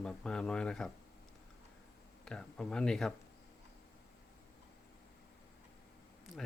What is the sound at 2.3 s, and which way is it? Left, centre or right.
Speech, centre.